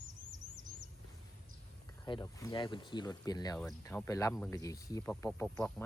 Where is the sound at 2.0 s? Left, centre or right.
Centre.